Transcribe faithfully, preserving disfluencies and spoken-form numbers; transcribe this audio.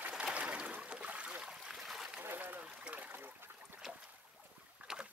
لا لا لا مش.